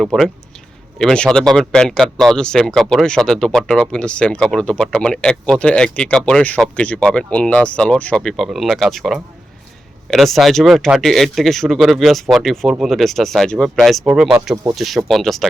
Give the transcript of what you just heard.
উপরে। এবং সাথে পাবেন প্যান্ট কাট প্লাজো সেম কাপড়ের, সাথে দোপাট্টারও কিন্তু সেম কাপড়ের দোপাট্টা, মানে এক কথায় একই কাপড়ের সব কিছু পাবেন, ওন্না সালোয়ার সবই পাবেন, ওন্না কাজ করা। এটা সাইজ হবে 38 থেকে শুরু করে ভিউয়ার্স 44 পর্যন্ত ড্রেসটার সাইজ হবে। প্রাইস পড়বে মাত্র 2550 টাকা।